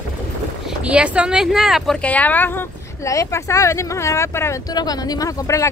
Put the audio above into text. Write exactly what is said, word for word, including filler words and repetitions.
Y eso no es nada, porque allá abajo, la vez pasada venimos a grabar para Aventuras cuando venimos a comprar la